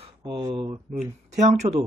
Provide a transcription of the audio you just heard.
뭐 태양초도.